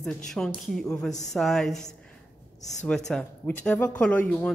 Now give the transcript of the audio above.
The chunky oversized sweater, whichever color you want.